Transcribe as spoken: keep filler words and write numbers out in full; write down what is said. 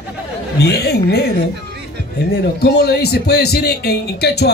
Bien, negro. El negro. ¿Cómo le dice? ¿Puede decir en, en quechua?